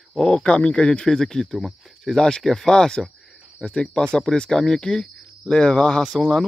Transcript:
Olha o caminho que a gente fez aqui, turma. Vocês acham que é fácil? Nós temos que passar por esse caminho aqui, levar a ração lá no